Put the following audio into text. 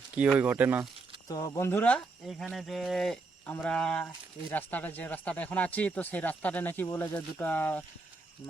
কি ওই ঘটনা। তো বন্ধুরা, এখানে যে আমরা এই রাস্তাটা, যে রাস্তাটা এখন আছি, তো সেই রাস্তাটা নাকি বলে যে দুটা।